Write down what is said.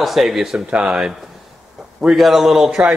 Save you some time. We got a little